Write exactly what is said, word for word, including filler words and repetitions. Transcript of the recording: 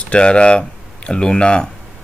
Terra Luna.